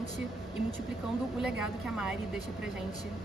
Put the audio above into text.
E multiplicando o legado que a Mari deixa pra gente.